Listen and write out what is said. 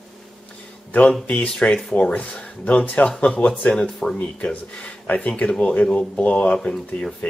Don't be straightforward. Don't tell what's in it for me, because I think it will blow up into your face.